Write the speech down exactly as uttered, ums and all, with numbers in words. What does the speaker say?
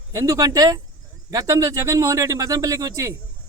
ఎందుకంటే గతంలో జగన్మోహన్ రెడ్డి మదనపల్లికి వచ్చి.